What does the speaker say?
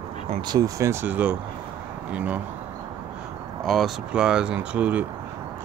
On two fences though, you know, all supplies included.